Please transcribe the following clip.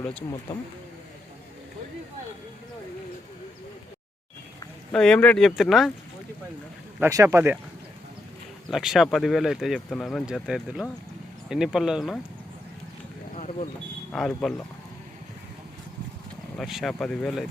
చూడొచ్చు మొత్తం. ఏం రేటు చెప్తున్నా? 1,10,000. 1,10,000 అయితే చెప్తున్నాను జత ఎద్దులు. ఎన్ని పళ్ళు? 6 పళ్ళు. 1,10,000.